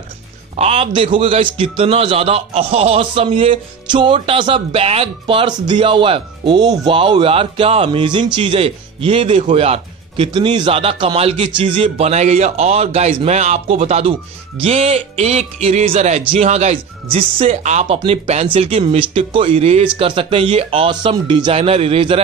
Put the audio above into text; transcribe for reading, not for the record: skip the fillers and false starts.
आप देखोगे गाइस कितना ज्यादा ऑसम ये छोटा सा बैग पर्स दिया हुआ है। ओ वाओ यार, क्या अमेजिंग चीज है ये। देखो यार कितनी ज्यादा कमाल की चीज ये बनाई गई है। और गाइस मैं आपको बता दूं, ये एक इरेजर है। जी हाँ गाइस, जिससे आप अपनी पेंसिल की मिस्टेक को इरेज कर सकते हैं। ये awesome designer eraser है।